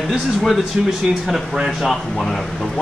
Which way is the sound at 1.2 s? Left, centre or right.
Centre.